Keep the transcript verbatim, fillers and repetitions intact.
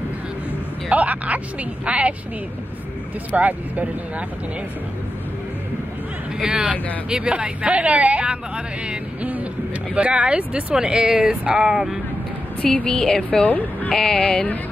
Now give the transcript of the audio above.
Yeah. Oh, I actually, I actually describe these better than an African and. Yeah, like that. It'd be like that. All right. On the other end. Mm-hmm. But guys, this one is um, T V and film, and.